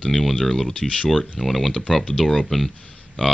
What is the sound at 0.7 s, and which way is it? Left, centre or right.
Speech, left.